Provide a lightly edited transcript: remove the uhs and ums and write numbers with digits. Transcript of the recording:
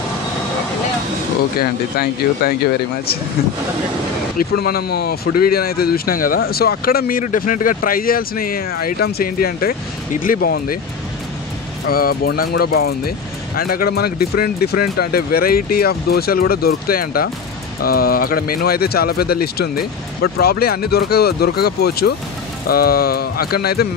Okay అండి, thank you, thank you very much. ఇప్పుడు మనము ఫుడ్ వీడియోని అయితే చూసినాం కదా. సో అక్కడ మీరు డెఫినెట్గా ట్రై చేయాల్సిన ఐటమ్స్ ఏంటి అంటే ఇడ్లీ బాగుంది, బోండం కూడా బాగుంది. అండ్ అక్కడ మనకు డిఫరెంట్ డిఫరెంట్ అంటే వెరైటీ ఆఫ్ దోశలు కూడా దొరుకుతాయంట. అక్కడ మెనూ అయితే చాలా పెద్ద లిస్ట్ ఉంది, బట్ ప్రాబ్లీ అన్నీ దొరకకపోవచ్చు. అక్కడనైతే.